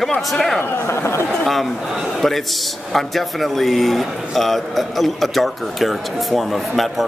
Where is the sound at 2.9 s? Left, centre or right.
Centre.